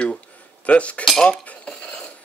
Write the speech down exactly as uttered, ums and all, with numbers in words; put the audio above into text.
This cup.